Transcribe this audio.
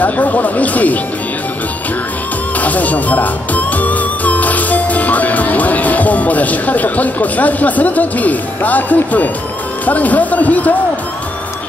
逆方向のミスティアセンションからコンボでしっかりとトリックをつないできます。720バックフリップ、さらにフロントのフィート。